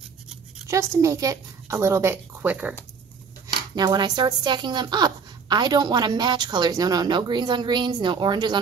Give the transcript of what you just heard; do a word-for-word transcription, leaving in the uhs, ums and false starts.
just to make it a little bit quicker. Now when I start stacking them up, I don't want to match colors. No, no, no greens on greens, no oranges on